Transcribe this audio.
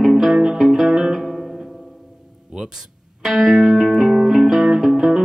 Whoops.